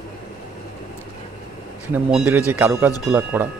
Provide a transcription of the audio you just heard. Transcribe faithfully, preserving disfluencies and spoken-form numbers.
এখানে মন্দিরে যে কারুকাজগুলো করা।